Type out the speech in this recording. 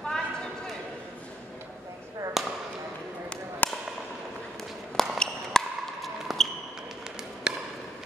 5-2-2. Thanks for.